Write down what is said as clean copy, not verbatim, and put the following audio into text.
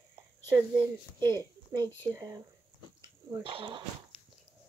So then it makes you have more time.